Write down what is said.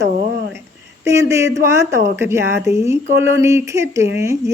သော်တဲ့သင်သေသွားသော်ကဗျာသည် ကိုလိုနီခေတ်တွင်ရ